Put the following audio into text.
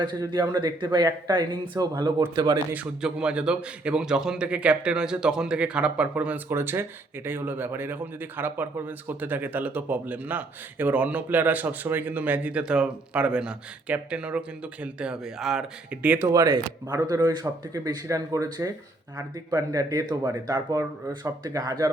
ম্যাচে যদি আমরা দেখতে পাই, একটা ইনিংসেও ভালো করতে পারেনি সূর্যকুমার যাদব, এবং যখন থেকে ক্যাপ্টেন হয়েছে তখন থেকে খারাপ পারফরমেন্স করেছে। এটাই হলো ব্যাপার। এরকম যদি খারাপ পারফরমেন্স করতে থাকে তাহলে তো প্রবলেম না। এবার অন্য প্লেয়াররা সবসময় কিন্তু ম্যাচ জিতে পারবে না, ক্যাপ্টেনেরও কিন্তু খেলতে হবে। আর ডেথ ওভারে ভারতের হয়ে সবথেকে বেশি রান করেছে হার্দিক পান্ডিয়া ডেথ ওভারে, তারপর সবথেকে হাজার।